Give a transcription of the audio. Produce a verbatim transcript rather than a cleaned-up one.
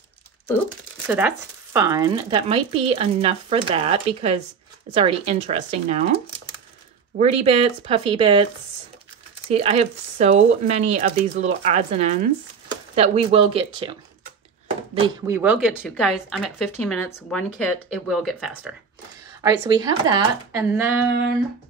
Boop. So that's fun. That might be enough for that because it's already interesting now. Wordy bits, puffy bits. See, I have so many of these little odds and ends that we will get to. The, we will get to. Guys, I'm at fifteen minutes, one kit. It will get faster. All right, so we have that. And then